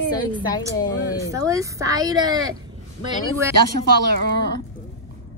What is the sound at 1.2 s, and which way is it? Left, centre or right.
Speech, centre.